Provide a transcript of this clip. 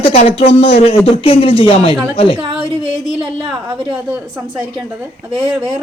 Collector ഒന്ന് എതിർക്കെങ്കിലും ചെയ്യാമായിരുന്നു അല്ലേ? കളക്ടർക്ക് ആ ഒരു വേദിയിലല്ല അവർ അത് സംസാരിക്കേണ്ടത്. വേറെ.